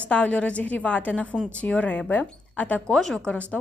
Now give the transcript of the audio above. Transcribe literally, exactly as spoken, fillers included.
Ставлю розігрівати на функцію риби, а також використовую.